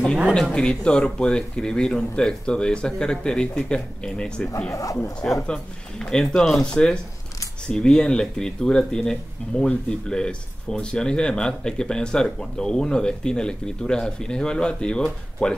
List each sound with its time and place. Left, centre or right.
0.3 s speech: centre
4.6 s speech: left
5.5 s speech: centre